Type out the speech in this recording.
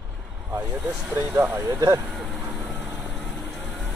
A jede strejda a jede.